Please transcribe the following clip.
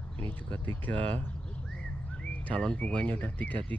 Ini juga 3 calon bunganya udah 3-3.